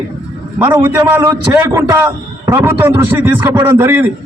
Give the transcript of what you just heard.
మన ఉద్యమాలు చేయకుండా ప్రభుత్వం దృష్టికి తీసుకుపోవడం జరిగింది.